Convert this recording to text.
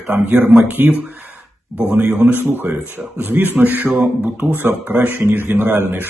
Там Єрмаків, бо вони його не слухаються. Звісно, що Бутусов краще, ніж генеральний.